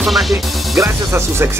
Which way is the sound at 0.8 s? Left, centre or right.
Right.